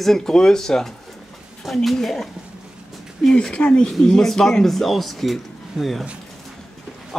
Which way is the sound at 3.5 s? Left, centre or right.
Left.